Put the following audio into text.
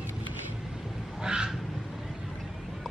(no speech)